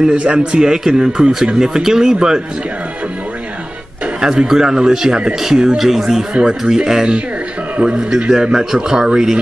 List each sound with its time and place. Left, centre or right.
0.2 s a man's voice: right; by 2.4 s centre
4.2 s a man's voice: centre